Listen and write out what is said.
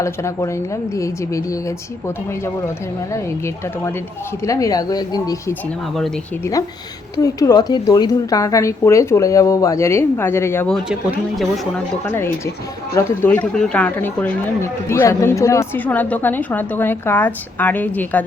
আলোচনা করে নিলাম, দিয়ে এই যে বেরিয়ে গেছি। প্রথমেই যাব রথের মেলা। এই গেটটা তোমাদের দেখিয়ে দিলাম, এর আগেও একদিন দেখিয়েছিলাম, আবারও দেখিয়ে দিলাম। তো একটু রথের দড়ি ধরে টানাটানি করে চলে যাব বাজারে। বাজারে যাব হচ্ছে, প্রথমেই যাব সোনার দোকান। আর এই যে রথের দড়ি থেকে একটু টানাটানি করে নিলাম, একটু দিয়ে একদম চলে এসেছি সোনার দোকানে। সোনার দোকানে কাজ আরে যে কাজ।